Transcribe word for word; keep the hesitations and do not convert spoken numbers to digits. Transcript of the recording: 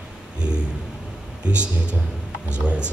И песня эта называется.